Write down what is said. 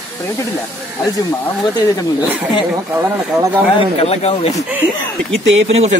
പ്രേമിച്ചിട്ടില്ല, അത് ചുമ്മാ ആ മുഖത്ത് എഴുതിയിട്ടുണ്ട്. കള്ളനാണ്, കള്ളക്കാമുകൻ. ഈ തേപ്പിനെ കുറിച്ച്.